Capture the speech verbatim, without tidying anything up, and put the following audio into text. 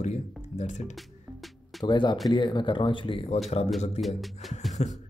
रही है, that's it. तो गाइस आपके लिए मैं कर रहा हूँ, एक्चुअली वॉच ख़राब भी हो सकती है।